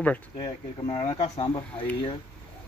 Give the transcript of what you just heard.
Roberto? É, aquele caminhão era na caçamba. Aí.